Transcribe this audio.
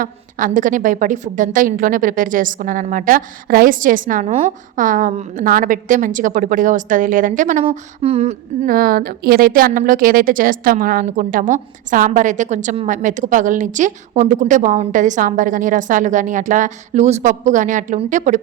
అందుకని భయపడి ఫుడ్ అంతా ఇంట్లోనే ప్రిపేర్ చేసుకున్నాను అనమాట. రైస్ చేసినాను, నానబెడితే మంచిగా పొడి పొడిగా వస్తుంది. లేదంటే మనము ఏదైతే అన్నంలోకి ఏదైతే చేస్తామో అనుకుంటామో సాంబార్ అయితే కొంచెం మెతుకు పగలనిచ్చి వండుకుంటే బాగుంటుంది. సాంబార్ కానీ రసాలు కానీ అట్లా లూజ్ పప్పు కానీ అట్లా ఉంటే పొడి.